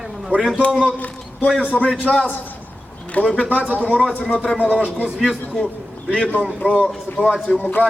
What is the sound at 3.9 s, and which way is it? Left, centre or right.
Speech, centre.